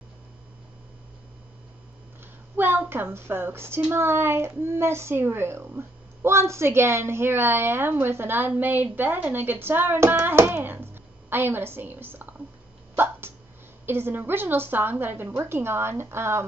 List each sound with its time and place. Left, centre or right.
2.5 s a child's voice: right
12.9 s a sound: right
13.8 s speech: right